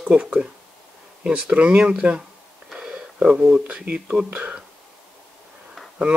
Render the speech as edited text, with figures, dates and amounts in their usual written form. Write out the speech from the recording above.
Распаковка инструмента. Вот. И тут она.